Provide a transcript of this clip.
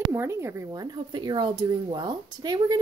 Good morning, everyone. Hope that you're all doing well. Today we're going